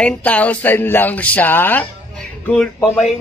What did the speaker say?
9,000 lang siya. Cool, pamay.